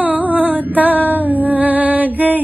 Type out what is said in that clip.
आ गई।